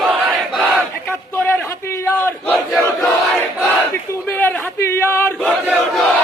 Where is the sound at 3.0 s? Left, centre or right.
Left.